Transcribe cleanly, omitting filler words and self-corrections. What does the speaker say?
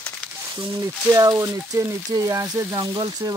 तुम नीचे आओ, नीचे नीचे, यहाँ से जंगल से।